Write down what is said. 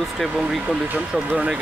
এবং রিকন্ডিশন সব ধরনের।